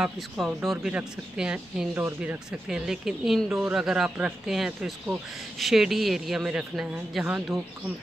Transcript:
आप इसको आउटडोर भी रख सकते हैं, इनडोर भी रख सकते हैं, लेकिन इनडोर अगर आप रखते हैं तो इसको शेडी एरिया में रखना है जहां धूप कम।